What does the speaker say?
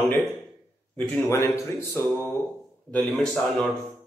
Bounded between 1 and 3, so the limits are not